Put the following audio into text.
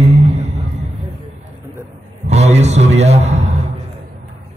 Rais Suriah.